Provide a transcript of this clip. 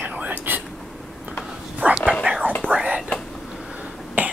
Sandwich from Panera Bread.